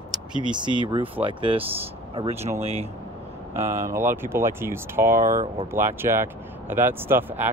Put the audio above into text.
PVC roof like this originally. A lot of people like to use tar or blackjack. That stuff